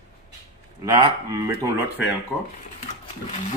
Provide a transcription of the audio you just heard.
La, m mete yon lòt fèy ankò.